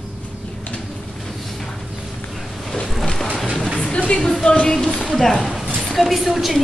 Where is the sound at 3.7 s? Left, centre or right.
Left.